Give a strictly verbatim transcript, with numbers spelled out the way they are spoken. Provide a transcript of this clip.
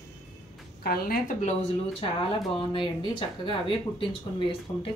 కల్నేత బ్లౌజులు చాలా బాగున్నాయండి. చక్కగా అవే కుట్టించుకుని వేసుకుంటే.